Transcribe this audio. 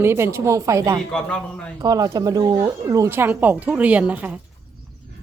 นี้เป็นชั่วโมงไฟดับ กรอบนอกนุ่มใน ก็เราจะมาดูลุงช่างปอกทุเรียนนะคะ